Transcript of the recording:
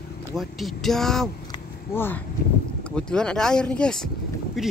Wadidaw. Wah, kebetulan ada air nih guys. Widih.